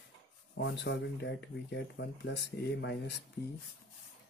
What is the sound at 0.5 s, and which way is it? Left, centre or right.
Speech, left.